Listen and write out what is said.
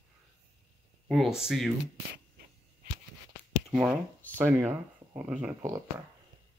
We will see you tomorrow. Signing off. Oh, there's my pull-up bar.